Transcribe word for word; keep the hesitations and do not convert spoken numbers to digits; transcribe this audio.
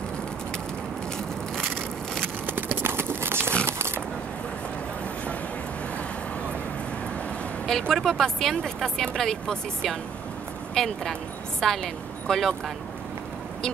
El cuerpo paciente está siempre a disposición. Entran, salen, colocan.